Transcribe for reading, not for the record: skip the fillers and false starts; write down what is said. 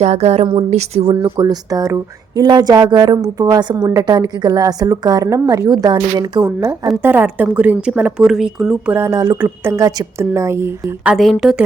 జాగారం ఉండి శివుణ్ణి కొలుస్తారు. ఇలా జాగారం ఉపవాసం ఉండటానికి గల అసలు కారణం మరియు దాని వెనుక ఉన్న అంతరార్థం గురించి మన పూర్వీకులు పురాణాలు క్లుప్తంగా చెప్తున్నాయి. అదేంటో.